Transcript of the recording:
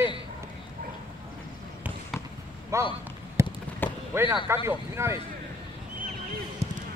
Vamos. Buena, cambio, de una vez.